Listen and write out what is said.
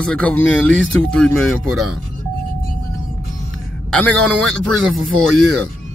A couple million, at least 2-3 million put on. I nigga only went to prison for 4 years.